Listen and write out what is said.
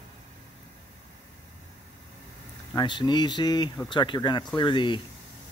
Nice and easy. Looks like you're going to clear the